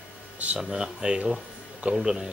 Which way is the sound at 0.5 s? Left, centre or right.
Centre.